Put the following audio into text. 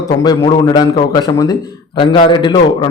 93 ఉండడానికి అవకాశం ఉంది. రంగారెడ్డిలో